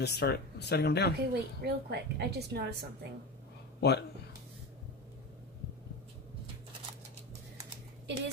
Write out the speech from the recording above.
Just start setting them down. Okay, wait, real quick. I just noticed something. What? It is.